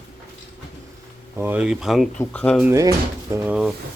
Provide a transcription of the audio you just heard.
여기 방 두 칸에.